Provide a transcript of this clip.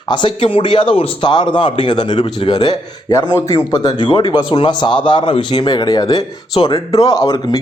அசைக்க முடியாத ஒரு ஸ்டார் தான் அப்படிங்கிறத நிரூபிச்சிருக்காரு. 235 கோடி வசூல்னா சாதாரண விஷயமே கிடையாது. ஸோ ரெட்ரோ அவருக்கு.